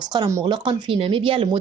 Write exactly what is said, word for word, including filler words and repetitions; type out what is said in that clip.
معسكرا مغلقا في ناميبيا لمدة.